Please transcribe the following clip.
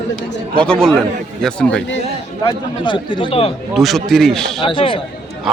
কত বললেন ইয়াসিন ভাই? 230।